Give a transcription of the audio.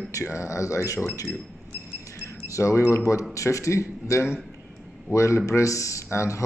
As I showed to you. So we will put 50, then we'll press and